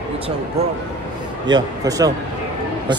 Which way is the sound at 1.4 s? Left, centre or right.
Centre.